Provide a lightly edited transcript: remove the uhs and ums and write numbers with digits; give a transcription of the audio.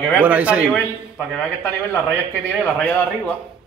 Bueno, ahí seguimos. Para que vean que está a nivel, las rayas que tiene, la raya de arriba.